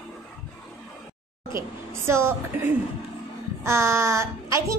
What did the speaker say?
Okay, so I think.